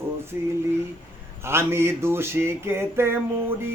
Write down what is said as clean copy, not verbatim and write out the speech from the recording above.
ছিলি। আমি দোষী কেতে মুড়ি।